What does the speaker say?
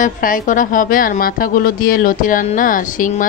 Fry করা হবে, আর মাথাগুলো দিয়ে লতি রান্না আর শিং মাছ।